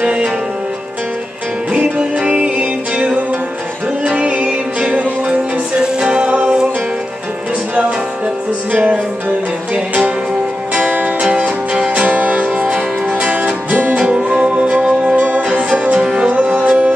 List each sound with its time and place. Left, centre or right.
0.0 s music: centre
2.0 s music: centre
5.8 s music: centre
10.7 s music: right
13.9 s music: right
15.1 s music: right
16.0 s music: centre
16.3 s music: right